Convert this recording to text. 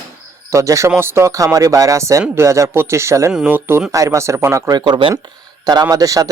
তো যে সমস্ত খামারি বাইরে আছেন 2025 সালের নতুন আইড় মাছের পোনা ক্রয় করবেন, তারা আমাদের সাথে।